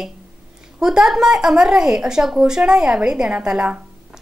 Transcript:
हुतात्मा अमर रहे अशा घोषणा यावेळी देण्यात आला.